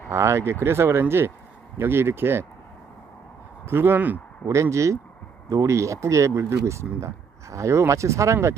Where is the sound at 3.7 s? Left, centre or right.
Right.